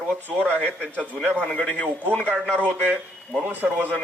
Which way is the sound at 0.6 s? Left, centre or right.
Left.